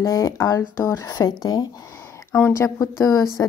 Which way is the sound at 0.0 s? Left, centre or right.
Left.